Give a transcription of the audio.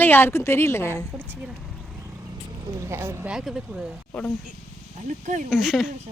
யாருக்கும் தெரியலங்க. பிடிச்சிக்கிறேன். ஒரு பேக்கு தான் கொடு. போடுங்க. அழுக்கா.